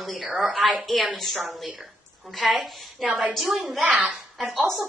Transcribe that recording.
Leader, or I am a strong leader. Okay? Now by doing that, I've also